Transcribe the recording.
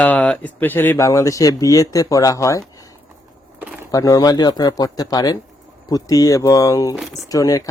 Specially বাংলাদেশে বিয়েতে পরা হয় বা নর্মালিও আপনারা পড়তে পারেন। পুঁতি এবং স্টোনের।